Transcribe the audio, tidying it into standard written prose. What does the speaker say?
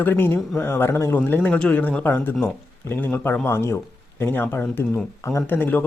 ഒരു മീനിങ് വരണമെങ്കിൽ ഒന്നില്ലെങ്കിൽ നിങ്ങൾ ചോദിക്കണം, നിങ്ങൾ പഴം തിന്നോ, അല്ലെങ്കിൽ നിങ്ങൾ പഴം വാങ്ങിയോ, അല്ലെങ്കിൽ ഞാൻ പഴം തിന്നു, അങ്ങനത്തെ എന്തെങ്കിലുമൊക്കെ.